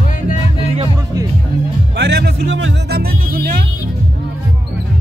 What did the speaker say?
এদিকে পুরুষ কি? বাইরে আমরা সূর্য মানুষের দাম দিতে শুনিয়া।